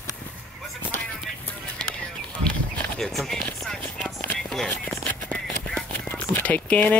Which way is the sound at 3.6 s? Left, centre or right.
Centre.